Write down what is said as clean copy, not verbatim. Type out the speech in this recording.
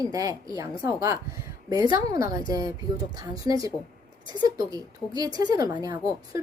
인데 이 양사오가 매장 문화가 이제 비교적 단순해지고 채색 도기의 채색을 많이 하고.